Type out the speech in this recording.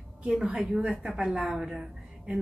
Que nos ayuda esta palabra en